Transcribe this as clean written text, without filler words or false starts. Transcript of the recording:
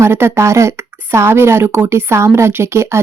ಮರೆತ ತಾರಕ್ ಸಾವಿರಾರು ಕೋಟಿ ಸಾಮ್ರಾಜ್ಯಕ್ಕೆ.